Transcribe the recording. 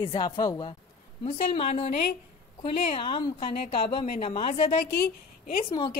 इजाफा हुआ। मुसलमानों ने खुले आम खाना काबा में नमाज अदा की। इस मौके।